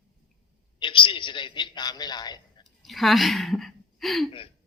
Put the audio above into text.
เอฟซีสิได้ติดตามหลาย ค่ะ ๆ